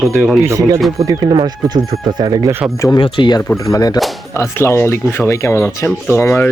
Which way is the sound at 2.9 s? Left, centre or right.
Left.